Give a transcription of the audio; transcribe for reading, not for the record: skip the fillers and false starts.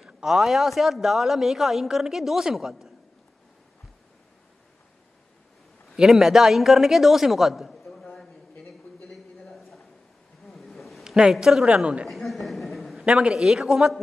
ආයාසයක් දාලා මේක අයින් කරන එකේ දෝෂේ මොකද්ද? ඒ කියන්නේ මැද අයින් කරන එකේ දෝෂේ මොකද්ද? එතකොට ආයේ මේ කෙනෙක් පුද්ගලයෙක් ඉඳලා නෑ, එච්චර දුරට යන්න ඕනේ නෑ. නෑ මං කියන්නේ ඒක කොහොමත්.